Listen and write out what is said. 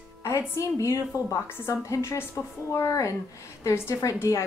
I had seen beautiful boxes on Pinterest before, and there's different DIY